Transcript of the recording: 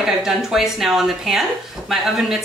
I've done twice now on the pan. My oven mitts.